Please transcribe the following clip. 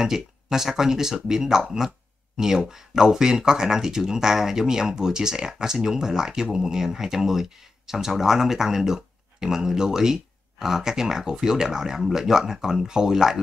Anh chị, nó sẽ có những cái sự biến động nó nhiều. Đầu phiên có khả năng thị trường chúng ta giống như em vừa chia sẻ, nó sẽ nhúng về lại cái vùng 1210, xong sau đó nó mới tăng lên được. Thì mọi người lưu ý các cái mã cổ phiếu để bảo đảm lợi nhuận. Còn hồi lại.